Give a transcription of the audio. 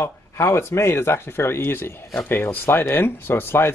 How it's made is actually fairly easy. Okay, it'll slide in, so it slides.